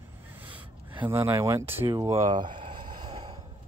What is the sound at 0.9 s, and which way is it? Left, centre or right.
Speech, centre.